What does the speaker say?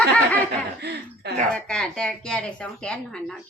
ครับ ประกาศแต่แกได้200,000หันเนาะ